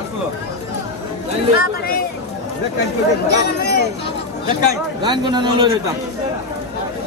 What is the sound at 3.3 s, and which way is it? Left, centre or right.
Speech, left.